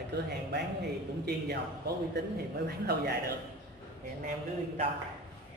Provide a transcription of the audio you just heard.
Cửa hàng bán thì cũng chuyên dòng, có uy tín thì mới bán lâu dài được, thì anh em cứ yên tâm.